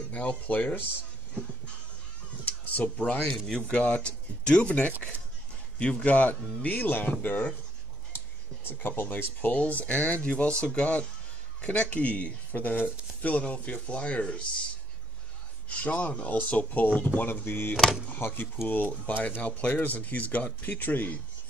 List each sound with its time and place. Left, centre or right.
0.1 s speech: left
2.4 s a sound: left
3.4 s speech: centre; by 7.4 s left
8.8 s speech: left
9.1 s speech: left
15.7 s speech: left
17.3 s speech: left